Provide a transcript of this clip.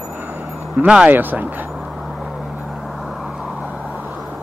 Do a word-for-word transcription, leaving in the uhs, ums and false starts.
На ее, Санька.